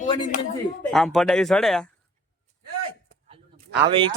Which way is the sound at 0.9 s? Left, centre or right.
Centre.